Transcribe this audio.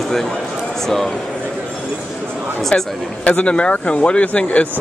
Thing. So it was exciting. As an American, what do you think is